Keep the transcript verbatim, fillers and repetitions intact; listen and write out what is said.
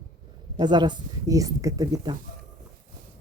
Я зараз їстки тобі дам.